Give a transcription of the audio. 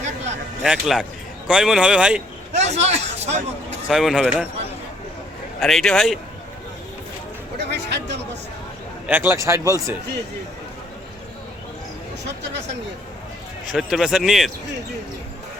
1 লাখ। কয় মন হবে ভাই? 6 মন হবে না? আর এইটা ভাই? 1 লাখ 60 বলছে। 70 বেচার নিয়ে।